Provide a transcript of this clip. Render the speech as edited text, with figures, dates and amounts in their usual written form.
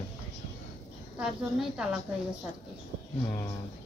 তার জন্যই তালাক হয়ে গেছে আর কি। ও।